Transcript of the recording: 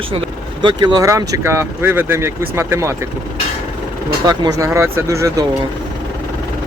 До кілограмчика виведемо якусь математику. Бо так можна гратися дуже довго.